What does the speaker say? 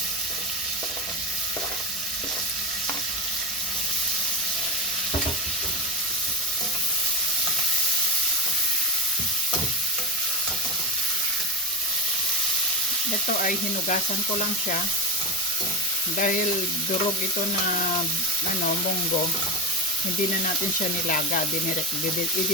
Ito ay hinugasan ko lang siya dahil durog ito na munggo. Hindi na natin siya nilaga, dinirect.